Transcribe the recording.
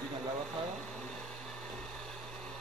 La bajada.